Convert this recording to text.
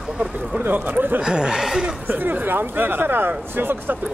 わかるってこと。これでわかる。出力が安定したら収束したってこと。